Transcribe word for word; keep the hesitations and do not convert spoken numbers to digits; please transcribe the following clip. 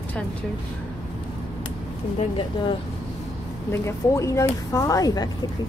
Ten to, and then get the, and then get fourteen oh five. I can take.